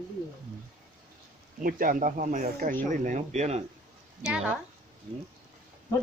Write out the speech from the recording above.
Muaj caj ntau hlo mas yog kaj leej leeg piav no.